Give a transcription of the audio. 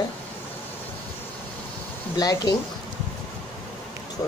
Black ink.